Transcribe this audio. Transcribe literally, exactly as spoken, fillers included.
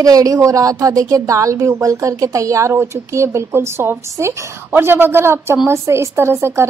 Ready हो रहा था। देखिए दाल भी उबल करके तैयार हो चुकी है बिल्कुल सॉफ्ट सी। और जब अगर आप चम्मच से इस तरह से करें।